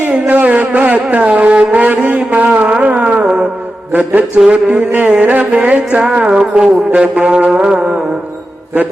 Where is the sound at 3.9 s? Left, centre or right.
Right.